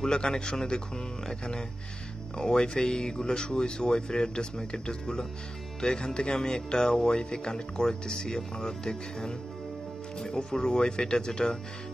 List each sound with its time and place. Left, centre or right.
0.1 s speech: left
2.3 s speech: left